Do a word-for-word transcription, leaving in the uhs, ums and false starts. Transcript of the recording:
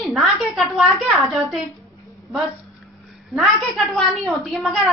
नाकें कटवा के आ जाते, बस नाकें कटवानी होती है मगर।